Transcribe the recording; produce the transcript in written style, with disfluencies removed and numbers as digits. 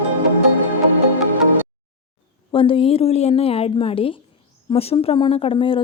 ಒಂದು ಈರುಳ್ಳಿಯನ್ನು ಆ್ಯಡ್ ಮಾಡಿ. ಮಶ್ರೂಮ್ ಪ್ರಮಾಣ ಕಡಿಮೆ ಇರೋ.